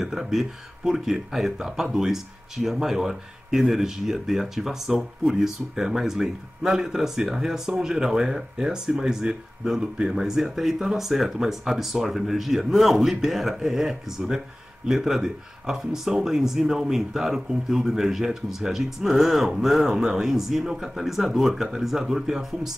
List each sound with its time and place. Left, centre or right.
0.0 s speech: centre